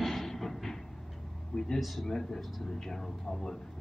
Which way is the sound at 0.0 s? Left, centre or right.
Centre.